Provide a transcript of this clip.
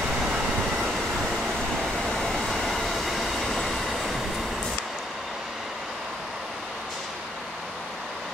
(no speech)